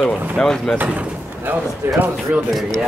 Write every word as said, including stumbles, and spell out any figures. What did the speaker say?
Other one. That one's messy. That one's, that one's real dirty, yeah.